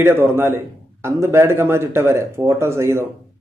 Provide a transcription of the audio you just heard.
Media തുറന്നാൽ അന്ന് bad comment ഇട്ടവരെ photo സഹിതം.